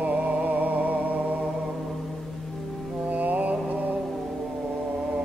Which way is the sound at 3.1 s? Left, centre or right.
Right.